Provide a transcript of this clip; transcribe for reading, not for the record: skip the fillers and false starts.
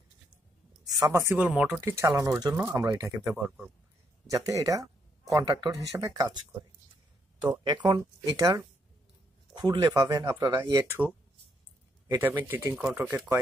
Submersible মোটরটি চালানোর জন্য আমরা এটাকে ব্যবহার করব, যাতে এটা কন্ট্রাক্টর হিসেবে কাজ করে। তো এখন এটার খুললে পাবেন আপনারা A2, এটা মেগনেটিক কন্ট্রাক্টের।